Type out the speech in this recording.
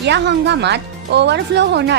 या हंगामात ओव्हरफ्लो होणार.